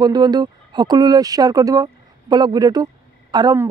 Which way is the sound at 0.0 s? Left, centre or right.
Right.